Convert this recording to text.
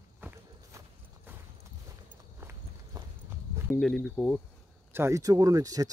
면이고, 자, 이쪽으로는 제.